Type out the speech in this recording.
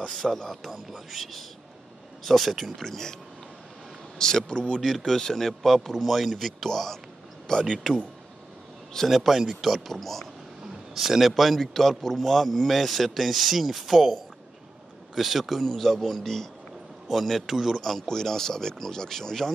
La salle à attendre la justice. Ça, c'est une première. C'est pour vous dire que ce n'est pas pour moi une victoire. Pas du tout. Ce n'est pas une victoire pour moi. Ce n'est pas une victoire pour moi, mais c'est un signe fort que ce que nous avons dit, on est toujours en cohérence avec nos actions.